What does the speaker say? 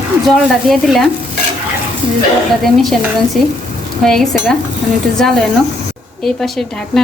জলটা দিয়ে দিলাম, জলটা দিয়ে মিশিয়ে নেবেন, হয়ে গেছে গা। আমি একটু জাল এনো। এই পাশে ঢাকনা।